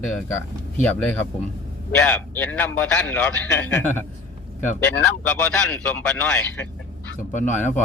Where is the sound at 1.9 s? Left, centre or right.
Centre.